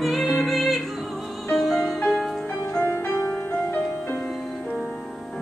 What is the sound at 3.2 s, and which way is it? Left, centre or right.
Music, left.